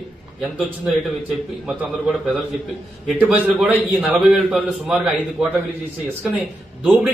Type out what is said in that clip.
ఎంత వచ్చిందో ఏంటో చెప్పి మొత్తం అందరూ కూడా ప్రజలు చెప్పి ఎట్టి పరిస్థితులు కూడా ఈ 40,000 టన్నులు సుమారుగా 5 కోట్ల విలువ చేసే ఇసుకని దోపిడీ.